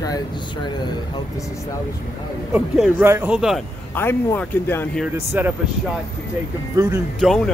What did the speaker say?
Just trying to help this establishment out. You know? Okay, right, hold on. I'm walking down here to set up a shot to take a Voodoo Doughnut.